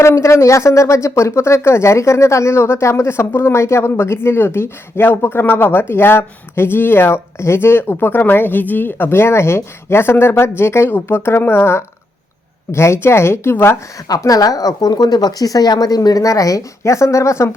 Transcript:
तर मित्रांनो, या संदर्भात जे परिपत्रक जारी करण्यात आलेलं होतं, त्यामध्ये संपूर्ण माहिती आपण बघितलेली होती या उपक्रमाबाबत. हे जे उपक्रम आहे, ही जी अभियान आहे, या संदर्भात जे काही उपक्रम घ्यायचे आहे किंवा आपणाला कोणकोणते बक्षिसं यामध्ये मिळणार आहे, या संदर्भात संपूर्ण.